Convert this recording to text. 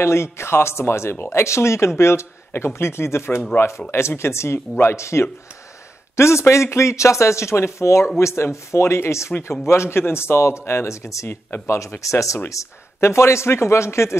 Highly customizable. Actually, you can build a completely different rifle, as we can see right here. This is basically just the SG24 with the M40A3 conversion kit installed, and as you can see, a bunch of accessories. The M40A3 conversion kit is